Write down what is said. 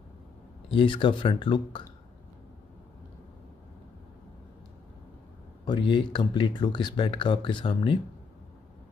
ये इसका front look और ये कंप्लीट लुक इस बेड का आपके सामने।